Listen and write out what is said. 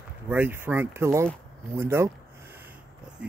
Right front pillow window. You